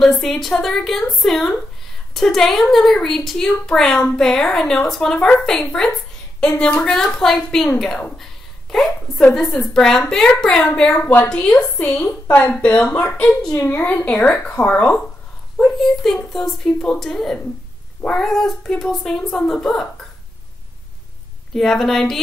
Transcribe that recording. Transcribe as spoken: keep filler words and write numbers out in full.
To see each other again soon. Today I'm going to read to you Brown Bear. I know it's one of our favorites, and then we're going to play bingo. Okay, so this is Brown Bear, Brown Bear, What Do You See? By Bill Martin Junior and Eric Carle. What do you think those people did? Why are those people's names on the book? Do you have an idea?